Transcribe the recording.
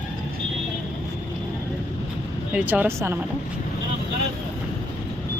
ఇది చౌరస్తా అనమాట.